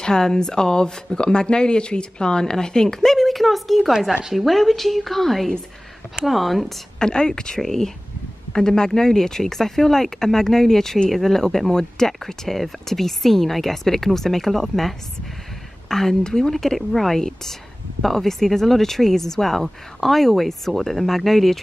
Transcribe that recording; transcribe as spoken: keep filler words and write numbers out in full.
Terms of, we've got a magnolia tree to plant, and I think maybe we can ask you guys actually, where would you guys plant an oak tree and a magnolia tree? Because I feel like a magnolia tree is a little bit more decorative to be seen, I guess, but it can also make a lot of mess, and we want to get it right. But obviously there's a lot of trees as well. I always thought that the magnolia tree